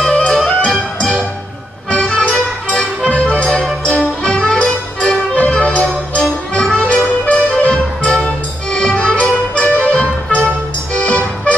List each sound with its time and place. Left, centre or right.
0.1 s music: left
0.7 s music: centre; by 11.2 s left